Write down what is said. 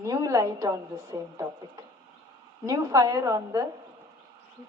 New light on the same topic, new fire on the.